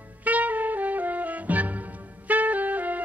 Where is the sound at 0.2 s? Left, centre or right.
Right.